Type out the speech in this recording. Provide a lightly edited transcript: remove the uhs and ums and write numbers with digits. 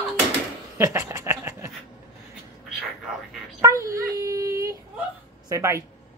Bye. Say bye.